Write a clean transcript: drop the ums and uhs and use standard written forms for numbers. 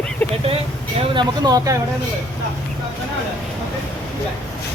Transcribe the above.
എന്നിട്ട് നമുക്ക് നോക്കാം എവിടെയാന്നുള്ളത്.